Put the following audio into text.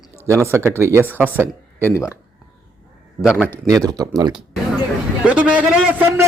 General secretary S Hasan എന്നിവർ ധർണയ്ക്ക് നേതൃത്വം നൽകി. പൊതുമേഖലയെ.